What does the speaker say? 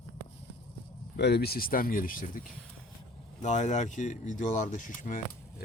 Böyle bir sistem geliştirdik. Daha ileriki videolarda şişme